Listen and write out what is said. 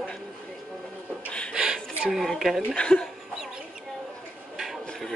He's doing it again.